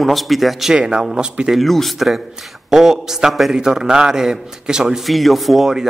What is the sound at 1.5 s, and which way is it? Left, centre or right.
Speech, centre.